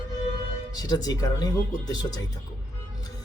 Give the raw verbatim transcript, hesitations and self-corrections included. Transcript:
সেটা যে কারণেই হোক, উদ্দেশ্য যাই থাকুক।